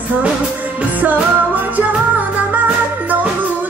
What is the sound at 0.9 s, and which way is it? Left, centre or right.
Music, right.